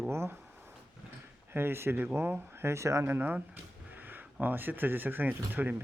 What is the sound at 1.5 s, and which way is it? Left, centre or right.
Speech, right.